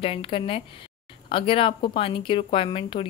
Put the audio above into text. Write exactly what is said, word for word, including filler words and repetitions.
Blend करना है। अगर आपको पानी की रिक्वायरमेंट थोड़ी।